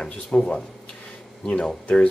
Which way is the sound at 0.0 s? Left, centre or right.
Centre.